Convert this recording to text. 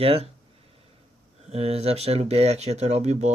Zawsze lubię, jak się to robi, bo